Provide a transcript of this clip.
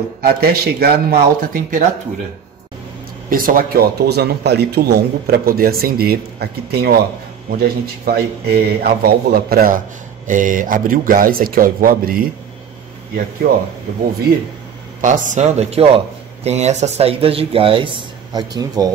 Até chegar numa alta temperatura. Pessoal, aqui ó, tô usando um palito longo para poder acender. Aqui tem, ó, onde a gente vai a válvula para abrir o gás. Aqui, ó, eu vou abrir. E aqui, ó, eu vou vir passando aqui, ó, tem essas saídas de gás aqui em volta.